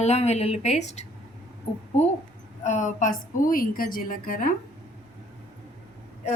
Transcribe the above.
అల్లం వెల్లుల్లి పేస్ట్, ఉప్పు, పసుపు, ఇంకా జీలకర్ర.